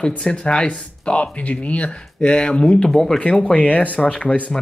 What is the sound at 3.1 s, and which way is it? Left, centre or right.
Speech, left.